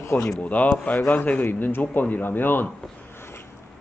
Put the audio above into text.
조건이 뭐다? 빨간색을 입는 조건이라면.